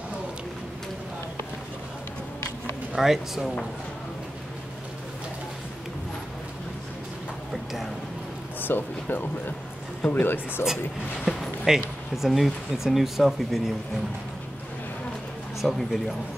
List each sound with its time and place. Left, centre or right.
2.9 s speech: centre
8.5 s speech: left
11.2 s speech: centre
15.6 s speech: centre